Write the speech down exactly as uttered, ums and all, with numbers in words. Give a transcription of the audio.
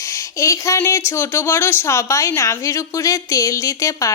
এখানে ছোট বড় সবাই নাভির উপরে তেল দিতে পারে।